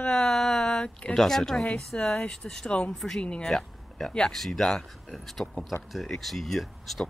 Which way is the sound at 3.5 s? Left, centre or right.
Centre.